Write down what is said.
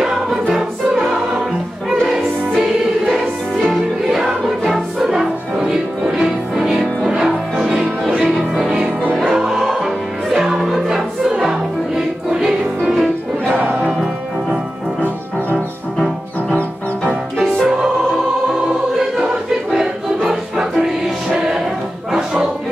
Прямо сюда, лести, лести, прямо сюда, фуникули, фуникуля, фуникули, фуникуля, прямо сюда, фуникули, фуникуля. Веселый дождик в эту ночь по крыше пошел.